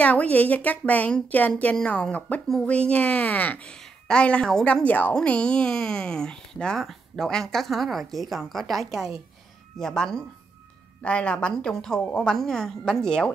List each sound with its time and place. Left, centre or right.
0.0 s a woman's voice: centre
4.8 s speech: left
12.0 s speech: centre
12.3 s speech: centre